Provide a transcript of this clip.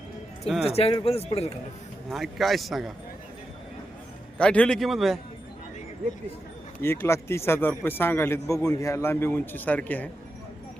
तुमचं चॅनल बंदच पडेल का? हा, काय सांगा, काय ठेवली किंमत भैया? 1,30,000 रुपये सांगालेत. बघून घ्या, लांबी उंची सारखी आहे.